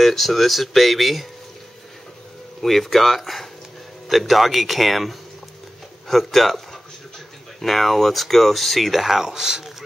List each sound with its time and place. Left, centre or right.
0.0 s speech: centre
2.6 s speech: centre
9.2 s speech: centre